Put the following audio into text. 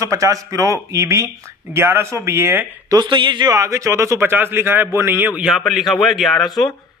50 pro EB 1100 BA है। दोस्तों ये जो आगे 1450 लिखा है वो नहीं है, यहाँ पर लिखा हुआ है 1100।